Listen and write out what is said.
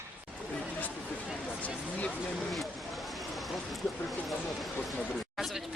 Политической вдохновляться, не для медиков. Просто я пришел на мост посмотреть. Показывать.